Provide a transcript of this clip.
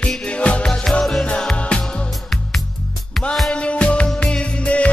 Keep you out of trouble now. Mind your own business.